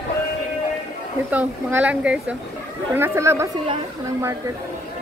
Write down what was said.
Ito, mga lan guys oh. Pero nasa labas sila ng market.